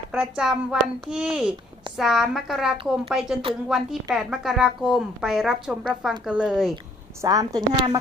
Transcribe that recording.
ประจำวันที่ 3 มกราคมไปจนถึงวันที่ 8 มกราคมไปรับชมรับฟังกันเลย 3-5 ม